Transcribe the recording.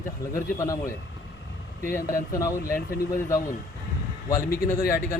हलगर्जीपणामुळे ते त्यांचं नाव लँड सँडिंगमध्ये जाऊन वाल्मिकीनगर या ठिकाणी.